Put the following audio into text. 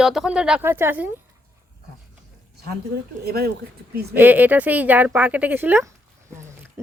যতক্ষণ তো ডাকা হচ্ছে আসেনি। শান্তি করে একটু এবারে ওকে একটু পিসবে। এটা সেই যার পা কেটে গেছিল।